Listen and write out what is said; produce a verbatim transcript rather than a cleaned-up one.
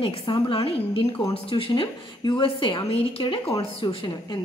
എക്സാമ്പിളാണ് Indian കോൺസ്റ്റിറ്റ്യൂഷനും U S A അമേരിക്കയുടെ കോൺസ്റ്റിറ്റ്യൂഷനും.